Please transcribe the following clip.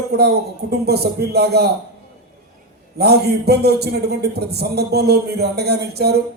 కూడా ఒక కుటుంబ సభ్యుల్లాగా నాకు ఇబ్బంది వచ్చినటువంటి ప్రతి సందర్భంలో మీరు అండగా నిలిచారు.